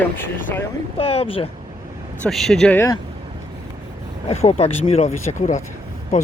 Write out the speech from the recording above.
Przyjeżdżają i dobrze. Coś się dzieje. A chłopak z Mirowic akurat.